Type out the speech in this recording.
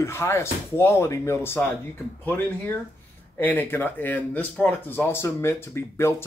Highest quality mildewcide you can put in here, and this product is also meant to be built